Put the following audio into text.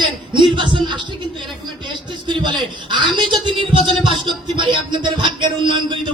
নির্বাচন আসলে কিন্তু এরকম একটা স্টেজ করে বলে, আমি যদি নির্বাচনে পাশ করতে পারি আপনাদের ভাগ্যের উন্নয়ন করে দেবো।